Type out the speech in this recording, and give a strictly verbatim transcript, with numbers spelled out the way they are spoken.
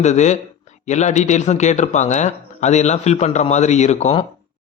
இருந்தது. எல்லா டீட்டெயில்ஸும் கேட்டிருப்பாங்க. அதையெல்லாம் ஃபில் பண்ணுற மாதிரி இருக்கும்.